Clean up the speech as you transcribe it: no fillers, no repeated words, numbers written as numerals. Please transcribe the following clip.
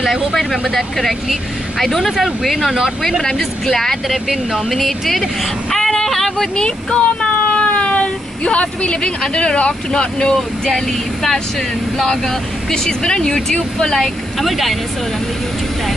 I hope I remember that correctly. I don't know if I'll win or not win, but I'm just glad that I've been nominated. And I have with me Komal. You have to be living under a rock to not know Delhi, fashion, blogger, because she's been on YouTube for like... I'm a dinosaur. I'm a YouTube dinosaur.